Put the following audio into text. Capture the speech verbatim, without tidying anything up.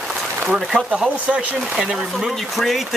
We're gonna cut the whole section and then remove. You create